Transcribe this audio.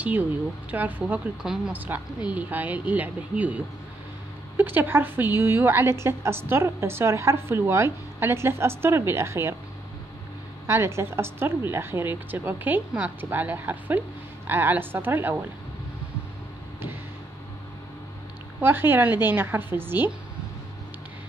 يويو، تعرفوها كلكم، مصرع اللي هاي اللعبة يويو. يكتب حرف ال U على ثلاث أسطر، sorry، حرف ال Y على ثلاث أسطر بالأخير، على ثلاث أسطر بالأخير يكتب. okay، ما أكتب على السطر الأول. وأخيرا لدينا حرف ال Z.